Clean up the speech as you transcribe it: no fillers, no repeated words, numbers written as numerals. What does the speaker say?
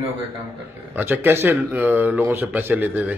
हो गए काम करते हुए। अच्छा, कैसे लोगों से पैसे लेते थे?